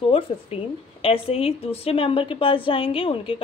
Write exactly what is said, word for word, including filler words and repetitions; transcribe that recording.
Score fifteen. ऐसे ही दूसरे member के पास जाएंगे, उनके।